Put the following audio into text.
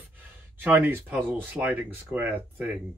Chinese puzzle sliding square thing.